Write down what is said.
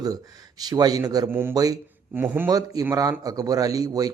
शिवाजीनगर, मुंबई. मोहम्मद इम्रान अकबर अली, वय.